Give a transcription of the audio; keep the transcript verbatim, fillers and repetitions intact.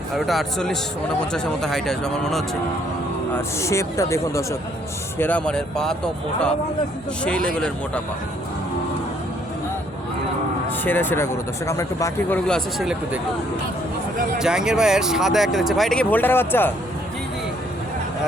আর ওটা আটচল্লিশ উনপঞ্চাশের মতো হাইট আসবে আমার মনে হচ্ছে। আর শেপটা দেখুন দর্শক, সেরা মানের, পা তো মোটা, সেই লেভেলের মোটা পা, সেরা সেরা গরু। দর্শক, আমরা একটু বাকি গরুগুলো আছে সেগুলো একটু দেখবো। জাহাঙ্গীর ভাইয়ের সাদা একটা দেখছে। ভাই, এটা কি ভোল্টার বাচ্চা?